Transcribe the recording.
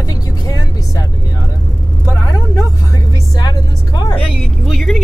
I think you can be sat in a Miata, but I don't know if I could be sat in this car. Yeah, well, you're going to